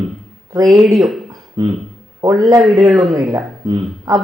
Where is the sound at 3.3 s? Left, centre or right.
Centre.